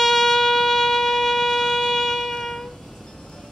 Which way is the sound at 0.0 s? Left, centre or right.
Centre.